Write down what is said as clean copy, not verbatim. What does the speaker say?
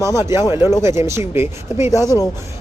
မှတရားဝင်အလုပ်လုပ်ခဲ့ခြင်းမရှိဘူးလေ။တပိသားစလုံး။